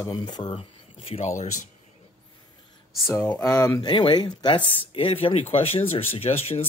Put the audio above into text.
Them for a few dollars. So anyway, that's it. If you have any questions or suggestions,